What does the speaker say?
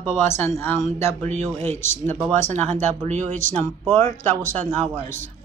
Bawasan ang WH. Nabawasan ang WH ng 4,000 hours.